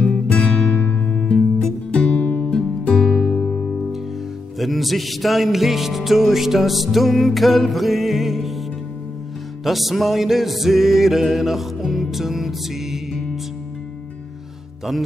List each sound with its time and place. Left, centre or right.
0.0 s music: left
0.4 s music: centre
0.7 s music: left
1.2 s music: centre
1.9 s music: left
2.4 s music: centre
4.6 s music: centre
9.7 s music: centre